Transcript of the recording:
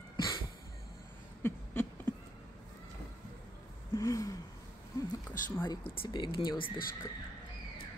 Кошмарик у тебя и гнездышко.